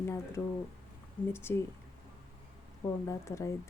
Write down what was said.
ಏನಾದರೂ ಮಿರ್ಚಿ ಬೋಂಡ ಥರ ಇದ್ದರೆ.